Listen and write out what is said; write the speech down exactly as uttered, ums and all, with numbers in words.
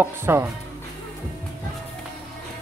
Sound.